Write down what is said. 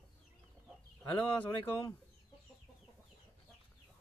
Halo, assalamualaikum.